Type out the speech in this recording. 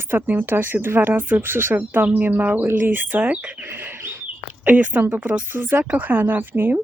W ostatnim czasie dwa razy przyszedł do mnie mały lisek. Jestem po prostu zakochana w nim.